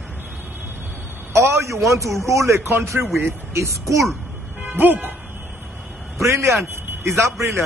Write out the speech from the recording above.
All you want to rule a country with is school, book. Brilliant. Is that brilliant?